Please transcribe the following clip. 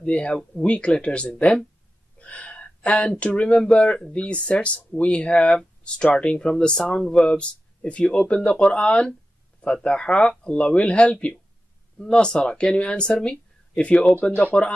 They have weak letters in them. And to remember these sets, we have starting from the sound verbs. If you open the Quran, Fataha, Allah will help you. Nasara, can you answer me? If you open the Quran,